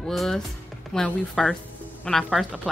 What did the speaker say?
Was when I first applied.